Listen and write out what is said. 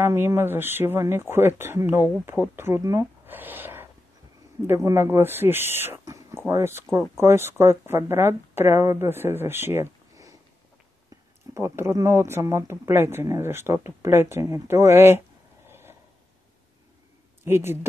Там има зашиване, което е много по-трудно да го нагласиш. Кой с кой квадрат трябва да се зашият. По-трудно от самото плетене, защото плетенето е иди.